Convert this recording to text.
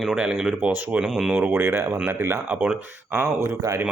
അല്ലെങ്കിൽ ഒരു പോസ്റ്റർ പോലും 300 കോടിയുടെ വന്നിട്ടില്ല. അപ്പോൾ ആ ഒരു കാര്യം.